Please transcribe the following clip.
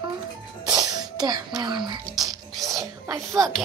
There, my armor. My fuck.